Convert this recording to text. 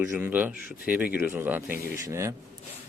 Ucunda şu teybe giriyorsunuz anten girişine.